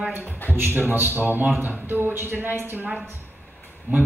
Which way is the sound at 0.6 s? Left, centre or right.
Right.